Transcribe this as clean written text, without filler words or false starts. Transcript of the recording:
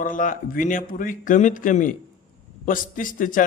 विण्यापूर्वी कमीत कमी 35 ते 40.